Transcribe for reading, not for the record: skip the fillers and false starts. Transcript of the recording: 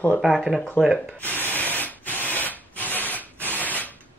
Pull it back in a clip.